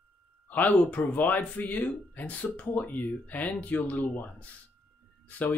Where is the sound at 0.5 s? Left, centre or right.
Left.